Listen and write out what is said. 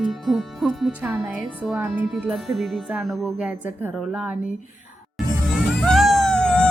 खूप खूप छान आहे. सो आम्ही तिथला 3Dचा अनुभव घ्यायचा ठरवला आणि.